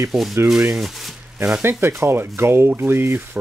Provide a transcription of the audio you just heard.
People doing, and I think they call it gold leaf.